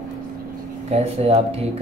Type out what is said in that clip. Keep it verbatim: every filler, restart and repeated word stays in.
कैसे आप ठीक।